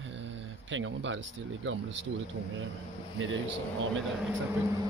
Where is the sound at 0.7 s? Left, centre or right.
Right.